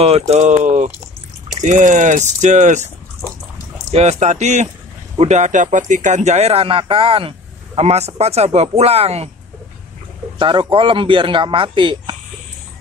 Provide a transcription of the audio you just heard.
Tuh. Yes, just. Yes, tadi udah dapat ikan jair anakan sama sepat saya bawa pulang. Taruh kolam biar nggak mati.